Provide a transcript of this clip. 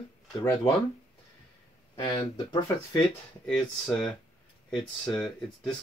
the red one, and the perfect fit it's this.